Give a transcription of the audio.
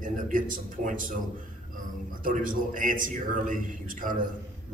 Ended up getting some points. So I thought he was a little antsy early. He was kind of